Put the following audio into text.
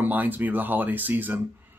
Reminds me of the holiday season.